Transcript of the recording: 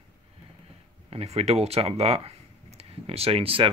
And if we double tap that, it's saying 7.